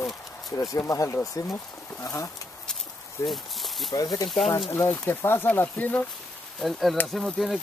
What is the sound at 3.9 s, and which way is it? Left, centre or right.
Speech, left.